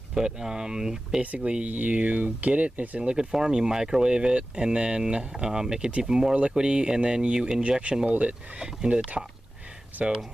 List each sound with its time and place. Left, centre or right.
0.1 s speech: centre
1.2 s speech: right
3.0 s speech: right
8.1 s speech: right
9.9 s speech: right